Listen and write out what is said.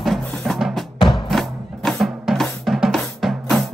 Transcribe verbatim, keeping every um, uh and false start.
(no speech)